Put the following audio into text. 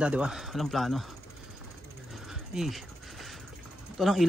Di ba? Walang plano. Eh. Ito lang.